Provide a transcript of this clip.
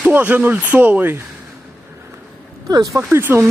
Тоже нульцовий. Тобто фактично.